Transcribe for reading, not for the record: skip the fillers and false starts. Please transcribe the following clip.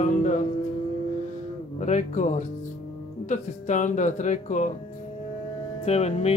Standarts rekords. Tas ir standarta rekords. 7.